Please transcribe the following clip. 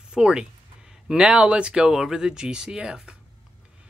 40. Now let's go over the GCF.